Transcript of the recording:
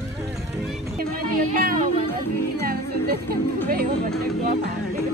मैले यो कहाँ हो भनेर दुई तिनजना सोध्दै थिएँ, दुबई हो भनेर गफ हानिदिएको।